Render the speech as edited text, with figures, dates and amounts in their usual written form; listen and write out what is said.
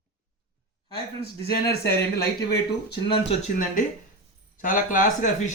Hi friends, designer sari అండి. Light weight, చిన్న అంచు వచ్చిందండి. చాలా క్లాస్గా.